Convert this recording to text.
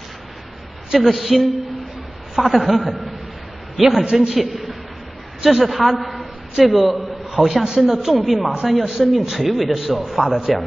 这个心发得很狠，也很真切。这是他这个好像生了重病，马上要生命垂危的时候发的这样。